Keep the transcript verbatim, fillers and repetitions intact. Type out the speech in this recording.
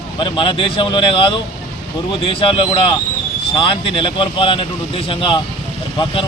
మరి మన దేశంలోనే కాదు, పొరుగు దేశాల్లో కూడా శాంతి నెలకొల్పాలనేటువంటి ఉద్దేశంగా మరి పక్కన.